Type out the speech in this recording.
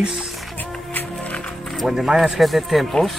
When the Mayans had the temples,